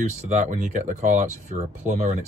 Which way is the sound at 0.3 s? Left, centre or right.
Right.